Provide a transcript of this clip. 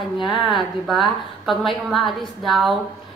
Kanya, 'di ba? Pag may umaalis daw,